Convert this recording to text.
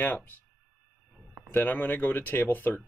Apps. Then I'm going to go to table 13.